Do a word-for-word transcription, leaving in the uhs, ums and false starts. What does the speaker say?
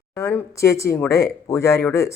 ഞാനും ചേച്ചിയും കൂടെ പൂജാരിയോട്.